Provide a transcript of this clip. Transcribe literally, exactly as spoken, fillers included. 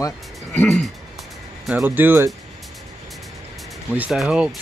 What? That'll do it. At least I hope.